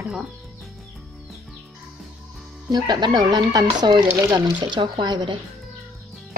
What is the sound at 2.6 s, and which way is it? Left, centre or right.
Speech, right.